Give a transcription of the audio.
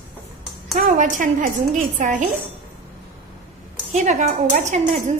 हा ओवा छान भाजून घ्यायचा आहे. हे बघा, ओवा छान भाजून.